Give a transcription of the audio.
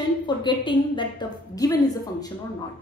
Forgetting that the given is a function or not.